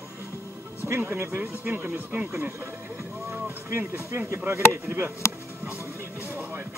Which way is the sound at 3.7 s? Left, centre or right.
Right.